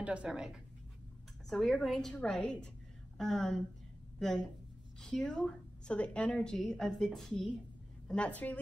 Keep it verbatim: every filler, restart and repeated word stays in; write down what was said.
Endothermic. So we are going to write um, the Q, so the energy of the tea, and that's released.